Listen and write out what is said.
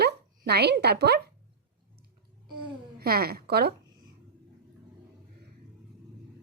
9, তারপর হ্যাঁ করো।